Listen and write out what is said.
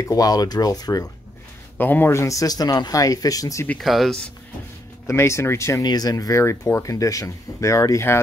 A while to drill through. The homeowner's insistent on high efficiency because the masonry chimney is in very poor condition. They already had